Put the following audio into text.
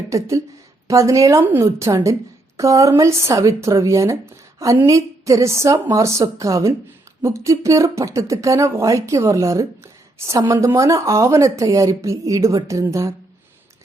கட்டத்தில் 17ஆம் நூற்றாண்டின் கார்மல் சபை துறவியான அன்னை தெரசா மார்சொக்காவின் முக்திப்பேறு பட்டத்துக்கான வாழ்க்கை வரலாறு சம்பந்தமான ஆவண தயாரிப்பில் ஈடுபட்டிருந்தார்.